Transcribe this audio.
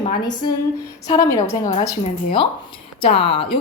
많이 쓴 사람이라고 생각을 하시면 돼요. 자,